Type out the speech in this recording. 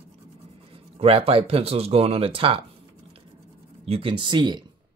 Graphite pencils going on the top. You can see it.